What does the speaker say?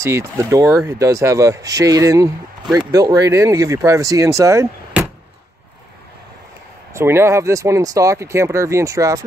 See the door, it does have a shade in, right, built right in to give you privacy inside. So we now have this one in stock at Campit RV in Stratford.